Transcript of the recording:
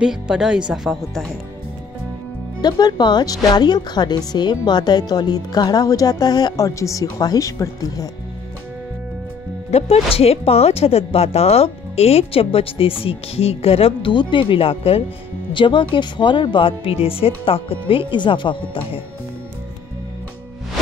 बेपनाह इजाफा होता है। नंबर 5, नारियल खाने से मादा तौलीद गाढ़ा हो जाता है और जिनसी ख्वाहिश बढ़ती है। नंबर 6, 5 अदद बादाम 1 चम्मच देसी घी गर्म दूध में मिलाकर जमा के फौरन बाद पीने से ताकत में इजाफा होता है।